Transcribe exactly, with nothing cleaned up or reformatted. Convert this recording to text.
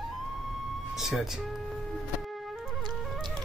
Сядь.